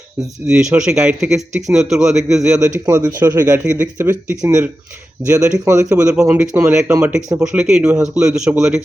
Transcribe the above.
যে সরাসরি গাইড থেকে টিক্সিনের উত্তরগুলো দেখতে, যে আদায় টিক্সিন সরাসরি গাইড থেকে দেখতে হবে। টিক্সিনের যে আদায় টিক্সিন দেখতে হবে, ওদের প্রথম টিক্স মানে 1 নম্বর টিক্সিন প্রশ্ন লিখে ইউনিভার্সগুলো এদের সবগুলো।